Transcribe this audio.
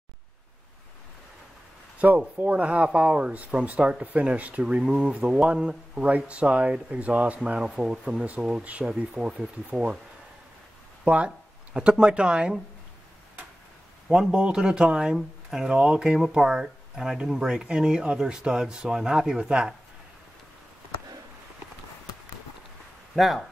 So 4.5 hours from start to finish to remove the one right side exhaust manifold from this old Chevy 454. But I took my time, one bolt at a time, and it all came apart, and I didn't break any other studs, so I'm happy with that. Now,